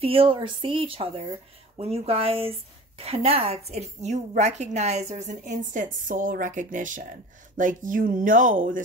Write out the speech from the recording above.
Feel or see each other, when you guys connect, you recognize there's an instant soul recognition. Like, you know, this